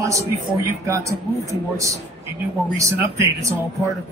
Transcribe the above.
Months before you've got to move towards a new, more recent update. It's all part of